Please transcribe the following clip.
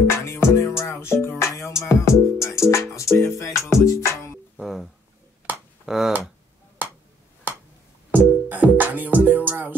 I need running routes, you can run your mouth. Ay, I'm spitting facts, but what you talking about? Ay, I need running routes.